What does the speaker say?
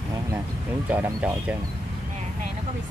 Đó, nè, nhú chồi đâm chồi hết trơn. Nè, này nó có bị.